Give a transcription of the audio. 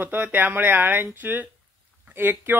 होतो. त्यामुळे अळ्यांची एक किंवा